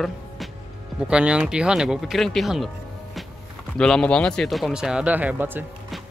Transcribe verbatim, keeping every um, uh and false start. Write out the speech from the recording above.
Bukan yang Tihan ya, gue pikir yang Tihan loh. Udah lama banget sih itu, kalau misalnya ada hebat sih.